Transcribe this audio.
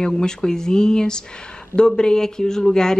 Algumas coisinhas. Dobrei aqui os lugares.